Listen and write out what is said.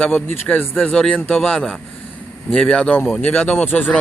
Zawodniczka jest zdezorientowana. Nie wiadomo co zrobić.